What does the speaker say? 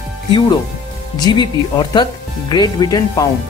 Euro, GBP অর্থাৎ great Britain pound.